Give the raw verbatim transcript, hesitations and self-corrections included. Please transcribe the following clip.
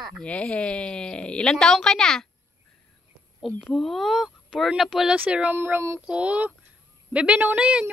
Yay! Ilang taong ka na? Obo, poor na pala si Romrom ko. Bebe, no na yan.